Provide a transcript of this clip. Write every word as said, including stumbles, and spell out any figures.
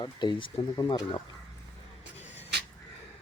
Taste എന്നൊക്കെ ഒന്ന് അറിഞ്ഞോ.